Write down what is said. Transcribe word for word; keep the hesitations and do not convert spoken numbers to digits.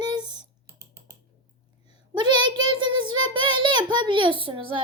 Buraya girdiniz ve böyle yapabiliyorsunuz.